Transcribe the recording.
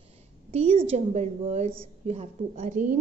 These jumbled words you have to arrange.